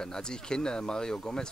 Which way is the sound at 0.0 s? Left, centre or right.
Left.